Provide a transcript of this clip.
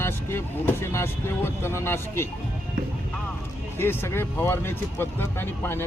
नाशके, बुरशीनाशके व तणनाशके हे सगळे फवारण्याची पद्धत आणि पाण्या.